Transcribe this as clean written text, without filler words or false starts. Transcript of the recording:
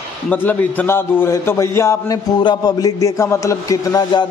मतलब इतना दूर है। तो भैया आपने पूरा पब्लिक देखा, मतलब कितना ज़्यादा।